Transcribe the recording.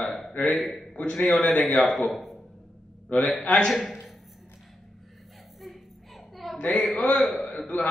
Ready, कुछ नहीं होने देंगे आपको। Rolling, action. नहीं।